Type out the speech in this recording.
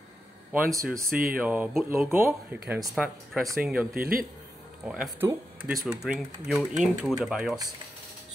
Once you see your boot logo, you can start pressing your delete or F2. This will bring you into the BIOS.